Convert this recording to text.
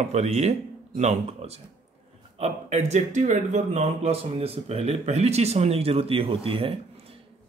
पर ये noun clause है। अब adjective, adverb, noun clause समझने से पहले पहली चीज़ समझने की जरूरत ये होती है।